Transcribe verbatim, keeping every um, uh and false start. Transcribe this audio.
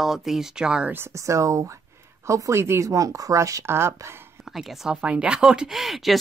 These jars. So hopefully these won't crush up. I guess I'll find out. Just